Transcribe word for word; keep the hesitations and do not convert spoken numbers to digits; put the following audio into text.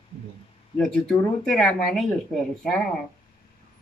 Nggih. Ya dituruti ramane ya pirsa.